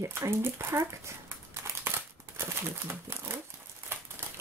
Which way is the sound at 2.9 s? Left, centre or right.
Right.